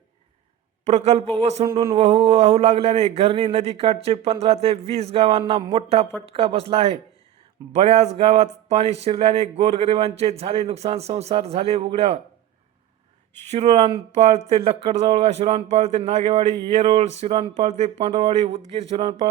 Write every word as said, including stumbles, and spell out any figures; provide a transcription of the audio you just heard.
प्रकल्प ओसंडून वाहू वाहू लागल्याने घरणी नदीकाठचे पंधरा ते वीस गावांना मोठा फटका बसला आहे. बऱ्याच गावात पाणी शिरल्याने गोरगरिबांचे झाले नुकसान, संसार झाले उघड्यावर. शिरूर अनंतपाळ ते लक्कडजवळगा, शिरूर अनंतपाळ ते नागेवाडी येरोळ, शिरूर अनंतपाळ ते पांढरवाडी उदगीर, शिरूर अनंतपाळ.